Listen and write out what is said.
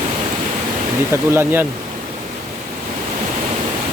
Hindi tag-ulan yan.